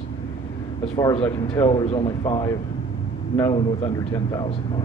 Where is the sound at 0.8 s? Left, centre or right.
Centre.